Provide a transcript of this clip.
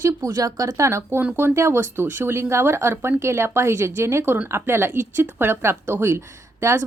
पूजा करताना कोणकोणत्या वस्तू शिवलिंगावर अर्पण केल्या पाहिजेत जेणेकरून आपल्याला इच्छित फळ प्राप्त होईल. त्याच.